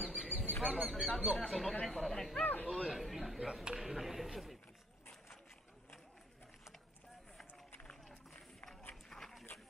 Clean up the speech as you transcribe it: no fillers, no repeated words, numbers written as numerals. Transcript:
No, se no.